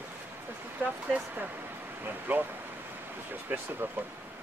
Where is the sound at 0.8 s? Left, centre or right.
Right.